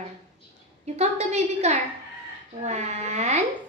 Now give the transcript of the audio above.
You count the baby car. One.